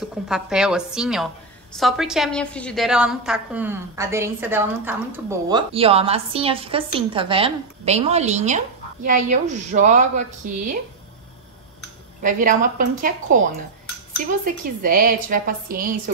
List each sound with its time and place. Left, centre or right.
0.3 s a woman's voice: centre; by 10.8 s right
12.2 s a woman's voice: right